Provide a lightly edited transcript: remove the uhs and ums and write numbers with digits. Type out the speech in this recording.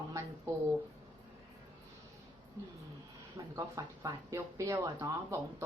มันปู มันก็ฝาดฝาดเปรี้ยวๆอ่ะเนาะบอก